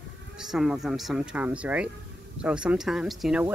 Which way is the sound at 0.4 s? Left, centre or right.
Centre.